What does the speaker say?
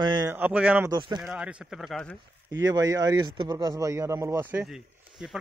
आपका क्या नाम है दोस्त? मेरा आर्य सत्य प्रकाश है। ये भाई आर्य सत्य प्रकाश भाई यहाँ रामलवास से। जी। ये।